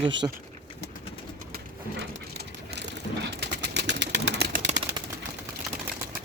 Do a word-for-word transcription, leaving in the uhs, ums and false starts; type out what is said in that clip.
Arkadaşlar.